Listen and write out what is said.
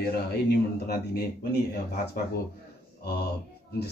लिएर है निमन्त्रणा दिने पनि भाजपाको जुन चाहिँ।